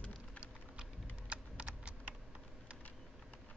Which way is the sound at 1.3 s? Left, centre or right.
Right.